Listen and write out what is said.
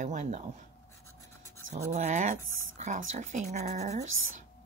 One though. So let's cross our fingers.